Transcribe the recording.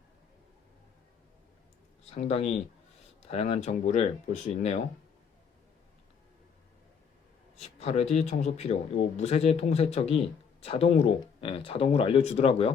상당히 다양한 정보를 볼 수 있네요. 18회 뒤 청소 필요. 요 무세제 통세척이 자동으로 알려주더라고요.